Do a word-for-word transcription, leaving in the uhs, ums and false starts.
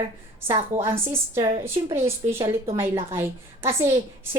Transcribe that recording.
Sa ako ang sister, syempre especially to my lakay. Kasi.